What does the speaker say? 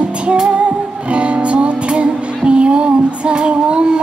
天，昨天你又在我。